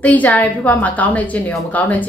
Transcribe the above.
သိကြတယ်ဖွားဖွားမှာကောင်းတဲ့ကျင့်တွေရောမကောင်းတဲ့ကျ